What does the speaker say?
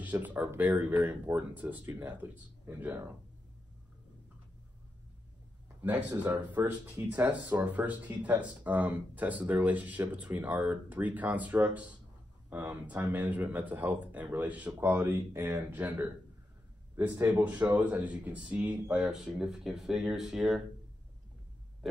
Relationships are very, very important to student athletes in general. Next is our first t-test. So our first t-test tested the relationship between our three constructs, time management, mental health, and relationship quality, and gender. This table shows, as you can see by our significant figures here,